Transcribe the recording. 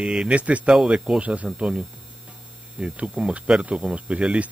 En este estado de cosas, Antonio, tú como experto, como especialista,